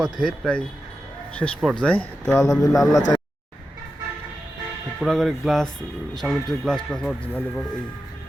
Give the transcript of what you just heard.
পথে প্রায় শেষ পর্যায়ে। তো আলহামদুলিল্লাহ, আল্লাহ চাই পুরো গাড়ি গ্লাস, সামনে glass plus original এবং এই।